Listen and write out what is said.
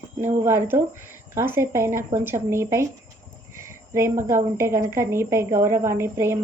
నువ్వు వారితో కాసేపైనా కొంచెం నీపై ప్రేమగా ఉంటే కనుక నీపై గౌరవాన్ని, ప్రేమ.